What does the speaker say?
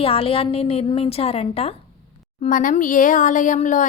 ఆలయాన్ని నిర్మించారంట. మనం ఏ ఆలయంలో